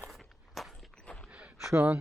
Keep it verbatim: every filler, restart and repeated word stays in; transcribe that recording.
Şu an.